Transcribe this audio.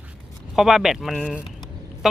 เพราะว่าแบตมัน